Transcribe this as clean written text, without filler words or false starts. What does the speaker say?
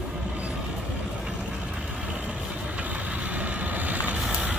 (no speech)